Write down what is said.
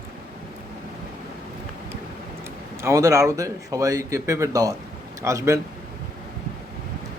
আমাদের আড়তে সবাইকে পেঁপের দাওয়াত, আসবেন।